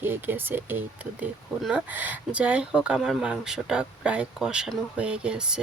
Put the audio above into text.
গেছে। এই তো দেখুন, যাই হোক আমার মাংসটা প্রায় কষানো হয়ে গেছে।